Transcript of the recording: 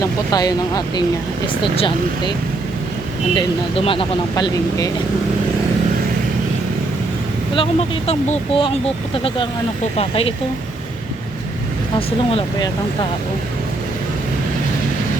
Lang po tayo ng ating estudyante. And then, dumaan ako ng palengke. Wala akong makitang buko. Ang buko talaga ang ano ko pa. Kay ito. Kaso lang wala pa yatang tao.